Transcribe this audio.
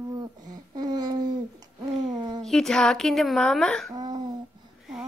You talking to Mama?